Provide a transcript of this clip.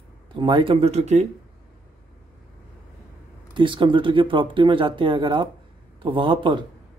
तो my computer के, this computer की प्रॉपर्टी में जाते हैं अगर आप, तो वहाँ पर।